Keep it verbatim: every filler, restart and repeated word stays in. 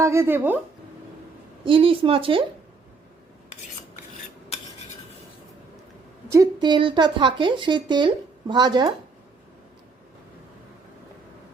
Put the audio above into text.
আগে দেব ইলিশ মাছের যে তেলটা থাকে সেই তেল ভাজা।